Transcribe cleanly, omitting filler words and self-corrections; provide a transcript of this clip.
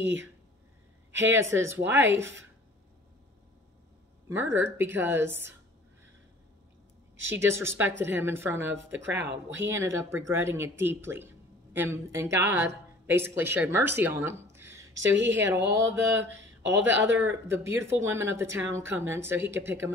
He has his wife murdered because she disrespected him in front of the crowd. Well, he ended up regretting it deeply. And God basically showed mercy on him. So he had all the beautiful women of the town come in so he could pick them.